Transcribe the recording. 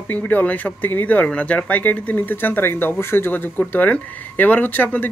Shopping video online shop থেকে নিতে পারবেন না। যারা পাইকারিতে নিতে চান তারা কিন্তু অবশ্যই যোগাযোগ করতে পারেন। এবার হচ্ছে আপনাদের।